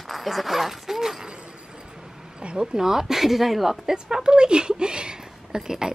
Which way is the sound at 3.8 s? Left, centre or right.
Right.